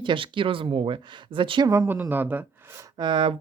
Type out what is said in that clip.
Тяжкі розмови. Зачем вам воно надо?